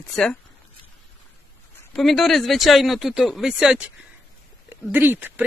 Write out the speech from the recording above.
Помідори, звичайно, тут висять, дріт.